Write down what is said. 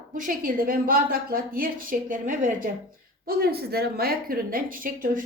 Bu şekilde ben bardakla diğer çiçeklerime vereceğim. Bugün sizlere maya küründen çiçek.